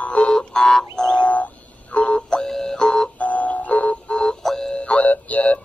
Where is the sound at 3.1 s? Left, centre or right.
Left.